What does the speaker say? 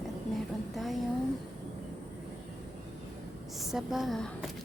At meron tayong saba.